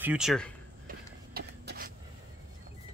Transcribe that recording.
Future.